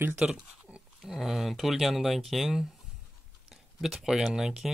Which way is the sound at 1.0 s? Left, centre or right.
Centre.